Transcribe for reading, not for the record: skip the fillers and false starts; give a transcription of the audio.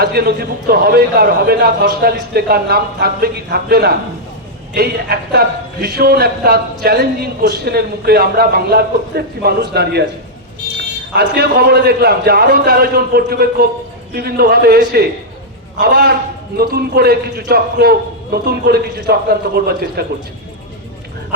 আজকে নথিভুক্ত হবে কার হবে না, খসড়া লিস্টে কার নাম থাকবে কি থাকবে না, এই একটা ভীষণ একটা চ্যালেঞ্জিং কোশ্চেনের মুখে আমরা বাংলার প্রত্যেকটি মানুষ দাঁড়িয়ে আছি। আজকে খবরে দেখলাম যে আরো 13 জন পর্যবেক্ষক বিভিন্নভাবে এসে আবার নতুন করে কিছু চক্র, নতুন করে কিছু চক্রান্ত করবার চেষ্টা করছে।